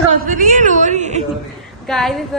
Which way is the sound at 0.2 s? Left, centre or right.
Right.